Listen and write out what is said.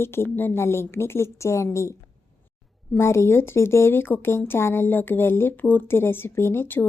కిందున్న లింక్ని క్లిక్ చేయండి. మరియు త్రిదేవి కుకింగ్ ఛానల్లోకి వెళ్ళి పూర్తి రెసిపీని.